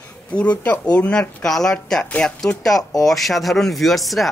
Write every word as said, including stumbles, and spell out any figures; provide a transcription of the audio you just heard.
পুরোটা ওড়নার কালারটা এতটা অসাধারণ ভিউয়ার্সরা।